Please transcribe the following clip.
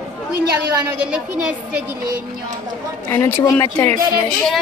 Quindi avevano delle finestre di legno. E non si può mettere il flash.